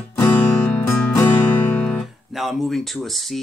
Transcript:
Now I'm moving to a C.